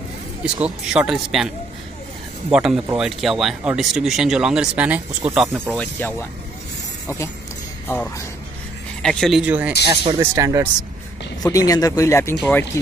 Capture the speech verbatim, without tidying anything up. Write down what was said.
इसको shorter span bottom में provide किया हुआ है और डिस्ट्रीब्यूशन जो लॉन्गर स्पैन है उसको टॉप में प्रोवाइड किया हुआ है। ओके, और एक्चुअली जो है as per the standards footing के अंदर कोई लैपिंग प्रोवाइड की।